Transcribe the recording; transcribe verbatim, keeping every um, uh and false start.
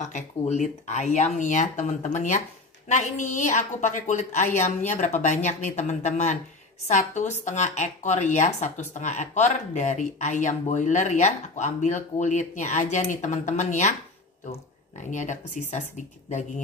Pakai kulit ayam ya teman-teman ya. Nah ini aku pakai kulit ayamnya berapa banyak nih teman-teman? Satu setengah ekor ya, satu setengah ekor dari ayam boiler ya. Aku ambil kulitnya aja nih teman-teman ya. Tuh, nah ini ada kesisa sedikit dagingnya.